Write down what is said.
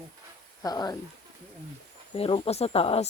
Saan? Meron pa sa taas.